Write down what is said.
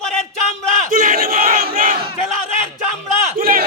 চামড়া তুলে নেব আমরা। জেলারের চামড়া তুলে।